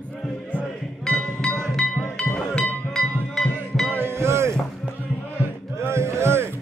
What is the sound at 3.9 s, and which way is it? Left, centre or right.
Music, right.